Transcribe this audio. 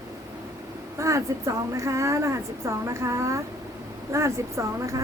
รหัส12นะคะ รหัส12นะคะ รหัส12นะคะ